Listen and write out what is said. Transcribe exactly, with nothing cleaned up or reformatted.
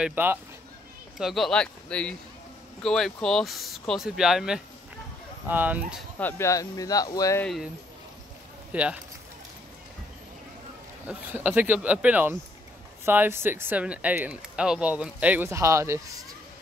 Way back. So I've got like the Go Ape course, courses behind me, and like behind me that way, and yeah. I think I've, I've been on five, six, seven, eight, and out of all of them, eight was the hardest.